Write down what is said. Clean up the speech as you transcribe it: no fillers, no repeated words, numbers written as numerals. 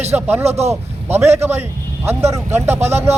చేసిన పనులతో మమేకమై అందరూ గంట పదంగా.